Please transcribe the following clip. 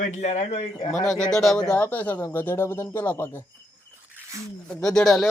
મને ગધેડા બધા આપે છે તો ગધેડા બધાને પેલા પાકે. ગધેડા.